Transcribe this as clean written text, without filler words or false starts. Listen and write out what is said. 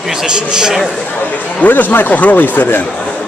Musicians share. Where does Michael Hurley fit in?